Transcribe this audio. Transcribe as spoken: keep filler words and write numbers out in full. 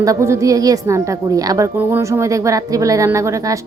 সন্ধ্যা পুজো দিয়ে গিয়ে স্নানটা করি। আবার কোনো কোনো সময় দেখবে রাত্রিবেলায় রান্নাঘরে কাজ।